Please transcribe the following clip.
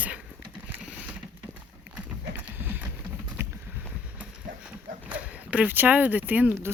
Привчаю дитину до